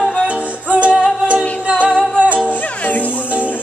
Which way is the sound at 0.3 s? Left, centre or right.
Right.